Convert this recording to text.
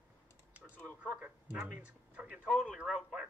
So it's a little crooked. That means in total you're out by a